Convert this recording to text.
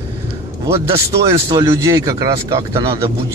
Вот достоинство людей как раз как-то надо будить.